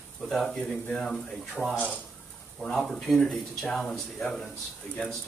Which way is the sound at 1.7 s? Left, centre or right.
Left.